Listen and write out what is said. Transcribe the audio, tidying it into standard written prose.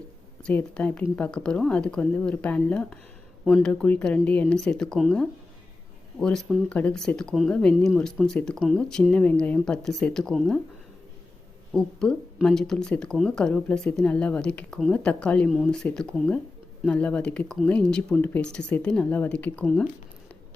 செய்யறது தான் எப்படின்னு பார்க்க போகிறோம். அதுக்கு வந்து ஒரு பேனில் 1.5 குழிக்கரண்டி எண்ணெய் சேர்த்துக்கோங்க. ஒரு ஸ்பூன் கடுகு சேர்த்துக்கோங்க. வெந்தயம் ஒரு ஸ்பூன் சேர்த்துக்கோங்க. சின்ன வெங்காயம் 10 சேர்த்துக்கோங்க. உப்பு மஞ்சத்தூள் சேர்த்துக்கோங்க. கருவேப்பிலை சேர்த்து நல்லா வதக்கிக்கோங்க. தக்காளி 3 சேர்த்துக்கோங்க. நல்லா வதக்கிக்கோங்க. இஞ்சி பூண்டு பேஸ்ட்டு சேர்த்து நல்லா வதக்கிக்கோங்க.